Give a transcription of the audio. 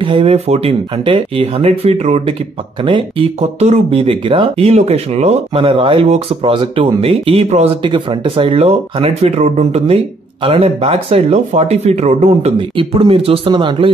Highway 14 అంటే ఈ 100 feet రోడ్డుకి పక్కనే ఈ కొత్తూరు బి దగ్గర ఈ లొకేషన్ లో మన రాయల్ ఓక్స్ ప్రాజెక్టు ఉంది. ఈ ప్రాజెక్ట్ కి ఫ్రంట్ సైడ్ లో 100 ఫీట్ రోడ్డు ఉంటుంది. అలానే బ్యాక్ సైడ్ లో 40 ఫీట్ రోడ్డు ఉంటుంది. ఇప్పుడు మీరు చూస్తున్న దాంట్లో